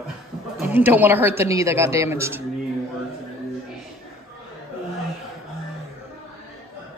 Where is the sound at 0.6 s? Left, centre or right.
Centre.